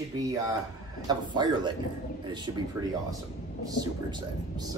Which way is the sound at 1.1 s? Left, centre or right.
Centre.